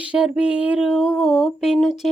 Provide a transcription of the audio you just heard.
Beer open.